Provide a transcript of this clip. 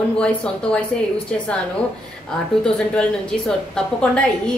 Own voice, సొంత వాయిసే use చేశాను 2012 నుంచి. సో తప్పకుండా ఈ